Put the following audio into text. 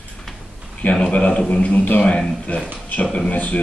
Che hanno operato congiuntamente ci ha permesso di